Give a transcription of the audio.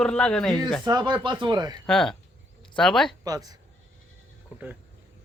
लाग नाही काय? 6 बाय 5 वर आहे. हा, 6 बाय 5. कुठं?